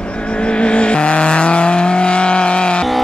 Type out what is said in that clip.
(no speech)